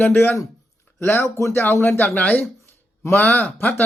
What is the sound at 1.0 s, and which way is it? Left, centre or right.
Speech, left.